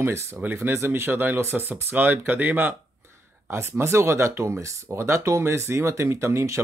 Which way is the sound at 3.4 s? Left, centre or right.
Right.